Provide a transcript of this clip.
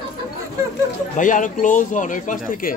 ভাই আরো ক্লোজ হন ওই পাশ থেকে।